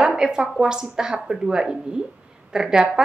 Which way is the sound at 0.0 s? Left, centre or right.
Centre.